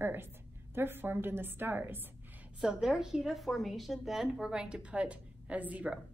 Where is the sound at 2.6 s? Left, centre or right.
Centre.